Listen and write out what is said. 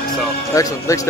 So excellent. Thanks.